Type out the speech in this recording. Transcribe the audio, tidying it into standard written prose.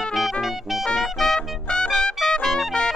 (no speech)